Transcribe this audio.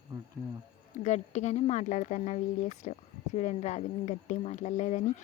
గట్టిగానే మాట్లాడతాను నా వీడియోస్లో. చూడండి రాదు నేను గట్టిగా మాట్లాడలేదని.